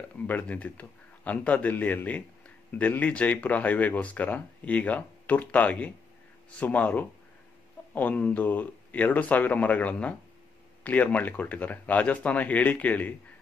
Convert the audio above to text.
ಬೆಳೆದು ನಿಂತಿತ್ತು. ಅಂಥ ದೆಲ್ಲಿಯಲ್ಲಿ ದೆಲ್ಲಿ ಜೈಪುರ ಹೈವೇಗೋಸ್ಕರ ಈಗ ತುರ್ತಾಗಿ ಸುಮಾರು ಒಂದು 2000 ಮರಗಳನ್ನು ಕ್ಲಿಯರ್ ಮಾಡಲಿಕ್ಕೆ ಹೊರಟಿದ್ದಾರೆ. ರಾಜಸ್ಥಾನ ಹೇಳಿ ಕೇಳಿ.